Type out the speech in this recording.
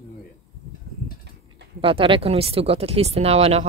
But I reckon we still got at least an hour and a